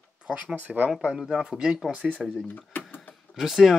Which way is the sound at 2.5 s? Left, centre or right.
Left.